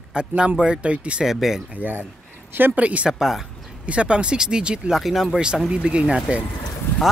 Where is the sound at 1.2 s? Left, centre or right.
Centre.